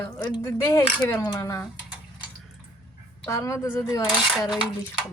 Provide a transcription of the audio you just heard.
দেহে খেবার মনে না, তার মধ্যে যদি হয় একটা আরো ইলিশ।